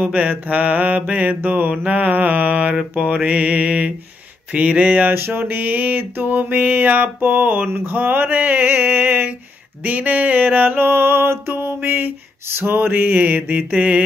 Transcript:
ব্যথা বেদনার পরে। ফিরে আসনি তুমি আপন ঘরে, দিনের আলো তুমি ছড়িয়ে দিতে।